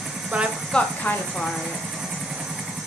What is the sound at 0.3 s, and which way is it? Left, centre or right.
Speech, right.